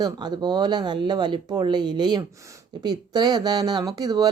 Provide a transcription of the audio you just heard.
അതുപോലെ നല്ല വലിപ്പമുള്ള ഇലയും. ഇപ്പം ഇത്രയും തന്നെ നമുക്കിതുപോലെ.